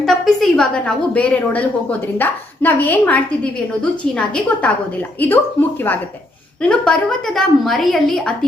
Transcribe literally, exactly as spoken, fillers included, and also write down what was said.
ತಪ್ಪಿಸಿ ಇವಾಗ ನಾವು ಬೇರೆ ರೋಡಲ್ಲಿ ಹೋಗೋದ್ರಿಂದ ನಾವ್ ಏನ್ ಮಾಡ್ತಿದೀವಿ ಅನ್ನೋದು ಚೀನಾಗೆ ಗೊತ್ತಾಗೋದಿಲ್ಲ. ಇದು ಮುಖ್ಯವಾಗುತ್ತೆ. ಇನ್ನು ಪರ್ವತದ ಮರೆಯಲ್ಲಿ ಅತಿ.